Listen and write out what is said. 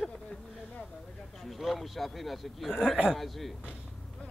Στους δρόμους της Αθήνας, εκεί όλοι μαζί.